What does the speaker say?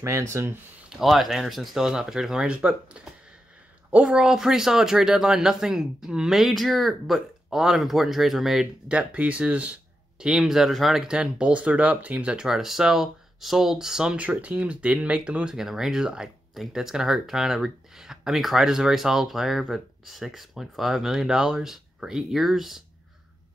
Manson, Elias Andersson still has not been traded from the Rangers, but overall, pretty solid trade deadline. Nothing major, but a lot of important trades were made. Depth pieces, teams that are trying to contend bolstered up, teams that try to sell, sold. Some teams didn't make the moves. Again, the Rangers, I think that's going to hurt trying to... I mean, Kreider's a very solid player, but $6.5 million for 8 years?